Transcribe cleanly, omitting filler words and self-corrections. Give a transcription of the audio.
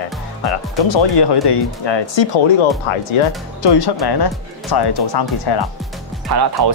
係啦。咁所以佢哋Zippo 呢個牌子咧最出名咧就係做三鐵車啦。係啦，頭。